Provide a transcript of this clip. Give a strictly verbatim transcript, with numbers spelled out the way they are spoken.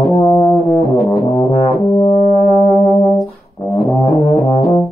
(no speech)